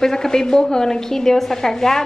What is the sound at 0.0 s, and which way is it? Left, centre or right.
A woman's voice, centre.